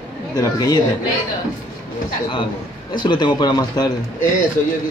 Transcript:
De la pequeñita. No sé Ah, cómo. Eso lo tengo para más tarde. Eso, yo.